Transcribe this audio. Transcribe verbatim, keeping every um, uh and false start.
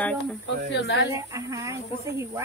Opcional. Ajá, entonces igual.